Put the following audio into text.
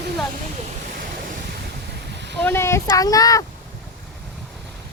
लागलेली आहे. कोण आहे सांग ना.